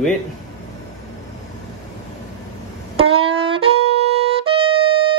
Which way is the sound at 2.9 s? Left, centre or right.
Centre.